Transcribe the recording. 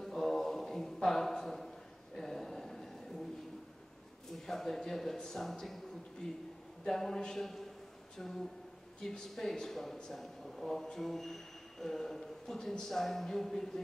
Or in part, we have the idea that something could be demolished to give space, for example, or to put inside new building.